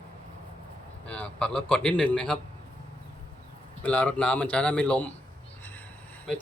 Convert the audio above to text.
ปักแล้วกดนิดหนึ่งนะครับ เวลารดน้ำมันจะได้ไม่ล้ม ไม่